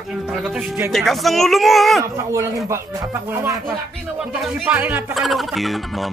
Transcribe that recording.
Talaga to si Diego. Tigas ng ulo mo, ha? Napakawalang yung ba... Napakawalang Puta kasi pare, napakaloko. Few.